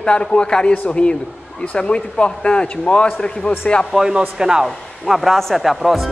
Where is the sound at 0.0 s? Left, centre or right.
Centre.